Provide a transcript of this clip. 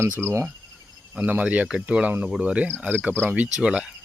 சொல்லுவோம், அந்த மாதிரியாக கெட்டு வலை ஒன்று போடுவார். அதுக்கப்புறம் வீச்சு வலை.